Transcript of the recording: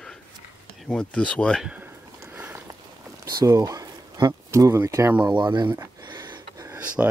He went this way. So, moving the camera a lot in it.